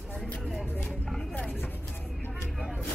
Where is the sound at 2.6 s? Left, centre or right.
Centre.